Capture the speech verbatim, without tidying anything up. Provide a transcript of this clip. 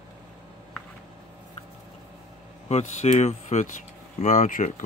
Let's see if it's magic.